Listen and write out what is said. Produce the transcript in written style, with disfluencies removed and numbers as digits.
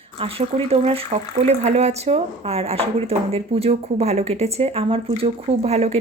আশা করি তোমরা সকলে ভালো আছো, আর আশা করি তোমাদের পুজো খুব ভালো কেটেছে। আমার পুজো খুব ভালো।